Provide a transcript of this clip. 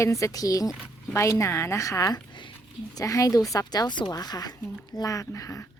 เป็นเศรษฐีใบหนานะคะ จะให้ดูซับเจ้าสัวค่ะรากนะคะ